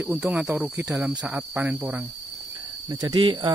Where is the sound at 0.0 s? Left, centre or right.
Centre.